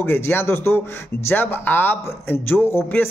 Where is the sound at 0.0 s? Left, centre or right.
Left.